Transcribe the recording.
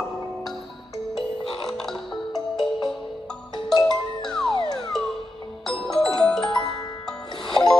(no speech)